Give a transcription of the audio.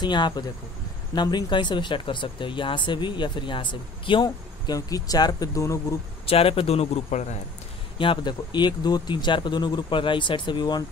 यहाँ पे देखो नंबरिंग कहीं से भी स्टार्ट कर सकते हो, यहाँ से भी या फिर यहाँ से भी। क्यों? क्योंकि 4 पे दोनों ग्रुप, 4 पे दोनों ग्रुप पड़ रहा है। यहाँ पे देखो 1 2 3 4 पे दोनों ग्रुप पड़ रहा है, इस साइड से भी 1।